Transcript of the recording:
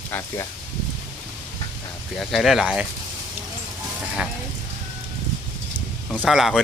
ลาบเสือ ลาบเสือใส่ได้หลาย นะฮะ ของสาวหลาข่อย